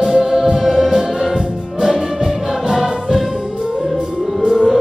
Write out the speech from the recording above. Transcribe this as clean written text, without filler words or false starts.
When you think about